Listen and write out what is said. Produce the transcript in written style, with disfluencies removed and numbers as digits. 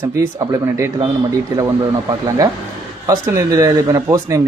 Fees, apply பண்ண டேட்டெல்லாம் வந்து நம்ம டீட்டெயிலாக ஒன் பை ஒன்னாக பார்க்கலாங்க. ஃபஸ்ட்டு இந்த வேலை பண்ண போஸ்ட் நேம்.